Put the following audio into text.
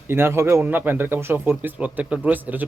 Inner হবে ওন্না, প্যান্টের কাপড় সহ 4 পিস প্রত্যেকটা ড্রেস। এটা হচ্ছে।